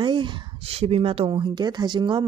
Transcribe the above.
Sibima tongo hinkhe thaisingo.